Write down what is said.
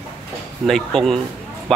នៃពង។